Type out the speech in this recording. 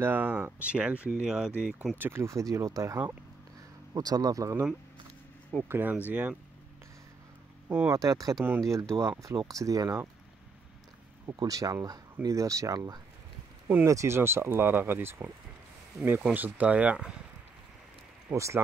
على شي علف اللي غادي يكون التكلفة ديالو طايحة، وتهلا في الغنم وكلها مزيان، وعطيها traitement ديال الدواء في الوقت ديالها، وكلشي على الله، واللي دار شي على الله، والنتيجة ان شاء الله راه غادي تكون، ما يكونش الضياع. وسلام.